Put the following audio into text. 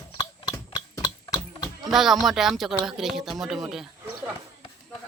बघा, मोठ्या आमच्याकडे भाकरी येतात, मोठे मोठे.